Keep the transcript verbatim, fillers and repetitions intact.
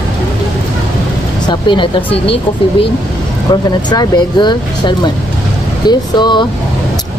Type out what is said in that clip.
Siapa yang datang sini Coffee Bean, korang kena try bagel salmon. Okay, so.